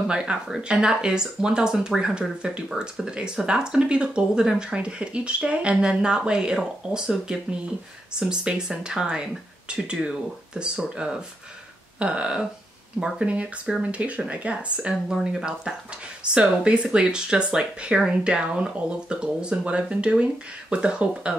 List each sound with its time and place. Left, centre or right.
0.0 s speech: centre
13.0 s speech: right